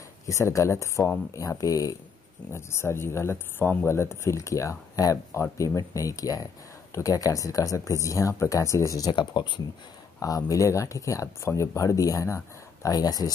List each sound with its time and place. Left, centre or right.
0.3 s speech: left
2.5 s speech: left
5.1 s speech: left
5.8 s speech: left
9.2 s speech: left
10.2 s speech: left